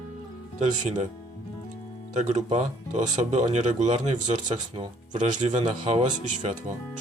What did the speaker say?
Delfiny. Ta grupa to osoby o nieregularnych wzorcach snu, wrażliwe na hałas i światło.